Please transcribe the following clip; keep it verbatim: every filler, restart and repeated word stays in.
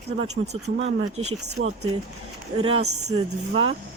Zobaczmy, co tu mamy. dziesięć złotych. Raz, dwa.